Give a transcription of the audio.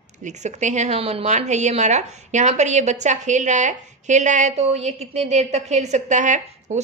लिख सकते हैं हम, अनुमान है ये हमारा। यहाँ पर ये बच्चा खेल रहा है तो ये कितने देर तक खेल सकता है? हो।